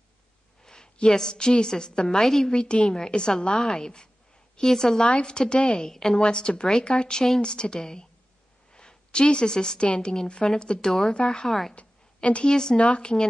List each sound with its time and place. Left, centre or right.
1.1 s a woman's voice: left
2.2 s a woman's voice: centre
2.5 s a woman's voice: left
4.6 s a woman's voice: centre
5.0 s a woman's voice: left
5.9 s a woman's voice: centre
6.1 s a woman's voice: left
8.7 s a sound: left
9.8 s a woman's voice: left
11.4 s a woman's voice: centre
11.7 s a sound: left
12.4 s a woman's voice: centre
12.7 s speech: left